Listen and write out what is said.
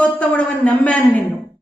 పురుషోత్తముడవని నమ్మాను నిన్ను.